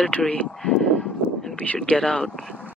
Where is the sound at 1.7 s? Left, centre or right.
Left.